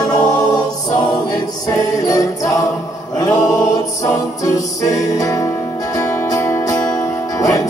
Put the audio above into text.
An old song in Sailor Town, an old song to sing. When